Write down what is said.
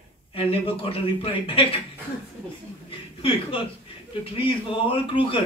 And never got a reply back because the trees were all crooked.